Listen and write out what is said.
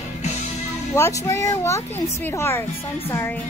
Watch where you're walking, sweethearts. I'm sorry.